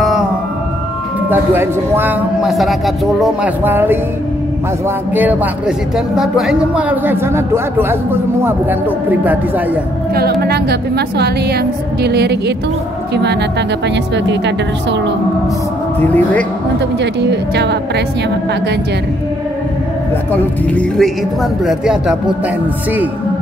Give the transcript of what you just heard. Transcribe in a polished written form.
Kita doain semua masyarakat Solo, Mas Wali, Mas Wakil, Pak Presiden, kita doain semua. Kalau saya sana doa-doa untuk semua, bukan untuk pribadi saya. Kalau menanggapi Mas Wali yang dilirik itu gimana tanggapannya sebagai kader Solo? Dilirik untuk menjadi cawapresnya Pak Ganjar. Lah kalau dilirik itu kan berarti ada potensi.